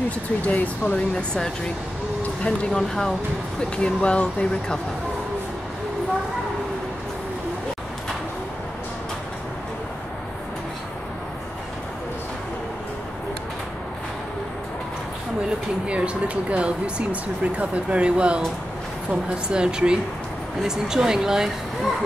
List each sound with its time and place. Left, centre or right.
0.5 s speech: left
2.4 s speech: centre
15.9 s speech: centre
19.5 s speech: centre